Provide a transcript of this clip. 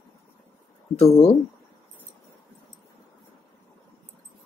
2।